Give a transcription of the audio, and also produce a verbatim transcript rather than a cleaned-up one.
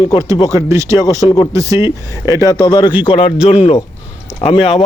কর্তৃপক্ষের দৃষ্টি আকর্ষণ করতেছি এটা তদারকি করার জন্য। আমি আবার।